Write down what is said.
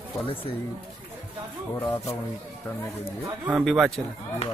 पहले से ही हो रहा था वहीं करने के लिए। हाँ, विवाद चला।